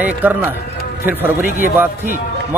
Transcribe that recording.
ये करना है। फिर फरवरी की ये बात थी।